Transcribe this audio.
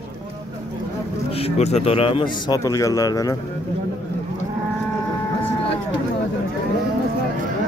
Shu ko'rsataveramiz sotilganlardan ham.